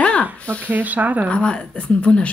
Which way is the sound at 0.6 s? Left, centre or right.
Right.